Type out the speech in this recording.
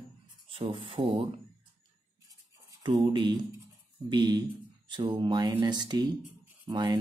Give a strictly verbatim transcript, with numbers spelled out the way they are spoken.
So four two d b, so minus t minus.